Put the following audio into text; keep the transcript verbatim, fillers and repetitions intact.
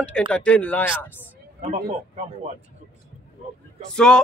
Entertain liars. Number four, come forward. So.